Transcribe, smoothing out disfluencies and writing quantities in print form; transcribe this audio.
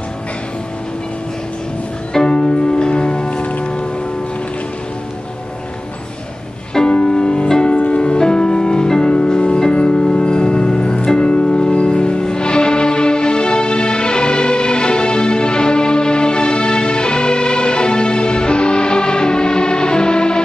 (no speech)